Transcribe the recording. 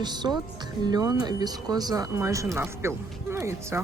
600, льон, віскоза майже навпіл. Ну і ця.